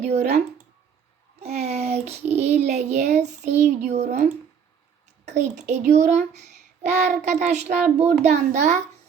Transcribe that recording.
Diyorum. Kile'ye save diyorum. Kayıt ediyorum. Ve arkadaşlar, buradan da